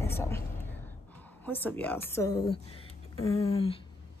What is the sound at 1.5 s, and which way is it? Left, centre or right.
Speech, centre.